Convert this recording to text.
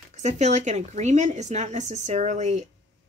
Because I feel like an agreement is not necessarily